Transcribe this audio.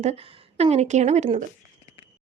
അങ്ങനെയൊക്കെയാണ് വരുന്നത്.